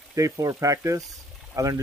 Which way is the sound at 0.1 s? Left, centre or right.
Right.